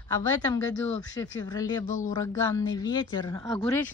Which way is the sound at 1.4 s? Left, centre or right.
Centre.